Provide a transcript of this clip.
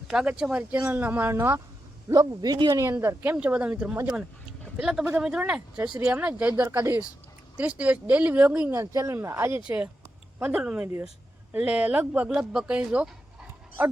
સ્વાગત છે મારી ચેનલના અમારા નવા બ્લોગ વિડીયોની અંદર. કેમ છે બધા મિત્રો, મજામાં ને? તો પહેલાં તો બધા મિત્રોને જય શ્રી રામને, જય દ્વારકાધીશ. 30 દિવસ ડેલી બ્લોગિંગના ચેનલમાં આજે છે 15મો દિવસ, એટલે લગભગ લગભગ કંઈ જો.